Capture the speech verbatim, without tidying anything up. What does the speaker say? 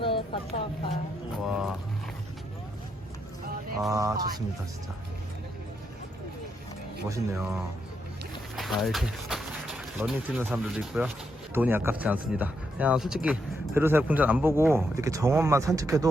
와. 아, 좋습니다, 진짜. 멋있네요. 아, 이렇게 러닝 뛰는 사람들도 있고요. 돈이 아깝지 않습니다. 그냥 솔직히 베르사유 궁전 안 보고 이렇게 정원만 산책해도.